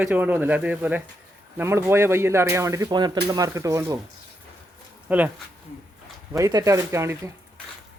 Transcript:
വെച്ച് കൊണ്ടുപോകുന്നില്ല. അതേപോലെ നമ്മൾ പോയ വഴിയെല്ലാം അറിയാൻ വേണ്ടിയിട്ട് പോകുന്നിടത്തെല്ലാം മാർക്കറ്റ് കൊണ്ടുപോകും അല്ലേ? വഴി തെറ്റാതിരിക്കാൻ വേണ്ടിയിട്ട്.